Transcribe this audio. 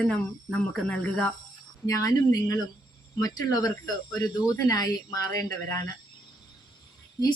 നമുക്ക് നൽകുക. ഞാനും നിങ്ങളും മറ്റുള്ളവർക്ക് ഒരു ദൂതനായി മാറേണ്ടവരാണ്. ഈ.